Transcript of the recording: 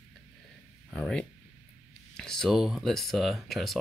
All right, so let's try to solve.